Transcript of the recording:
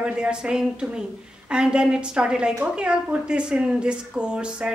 They are saying to me. And then it started like, okay, I'll put this in this course.